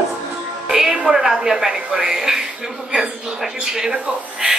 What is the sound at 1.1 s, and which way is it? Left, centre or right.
Speech, centre.